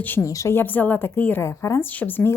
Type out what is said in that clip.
Точніше, я взяла такий референс, щоб зміг.